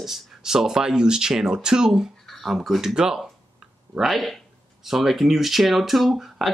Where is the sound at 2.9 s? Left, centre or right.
Centre.